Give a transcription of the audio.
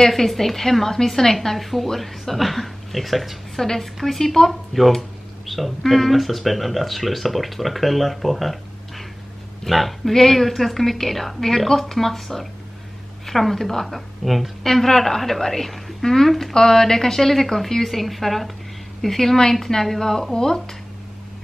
Det finns det inte hemma, åtminstone inte när vi for. Så det ska vi se på. Jo, så det är en massa spännande att slösa bort våra kvällar på här. Nej. Vi har gjort ganska mycket idag. Vi har gått massor fram och tillbaka. En bra dag har det varit. Och det kanske är lite confusing för att vi filmade inte när vi var och åt.